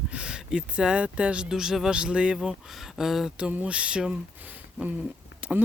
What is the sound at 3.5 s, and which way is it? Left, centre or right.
Speech, centre.